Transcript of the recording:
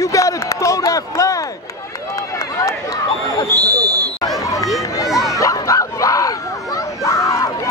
You gotta throw that flag.